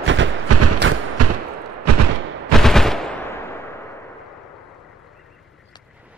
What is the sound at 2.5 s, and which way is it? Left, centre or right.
Machine gun, centre.